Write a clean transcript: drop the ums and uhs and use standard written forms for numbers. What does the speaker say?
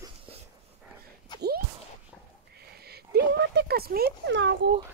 Y tikmati, kas mit nagu.